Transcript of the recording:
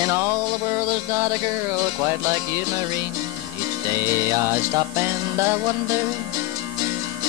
In all the world there's not a girl quite like you, Maureen. Each day I stop and I wonder.